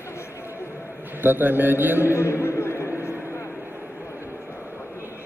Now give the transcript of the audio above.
Татами 1.